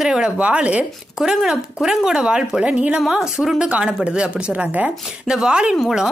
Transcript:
குதிரையோட வால் குரங்கோட வால் போல நீளமா சுருண்டு காணப்படுது அப்படின்னு சொல்றாங்க. இந்த வாலின் மூலம்.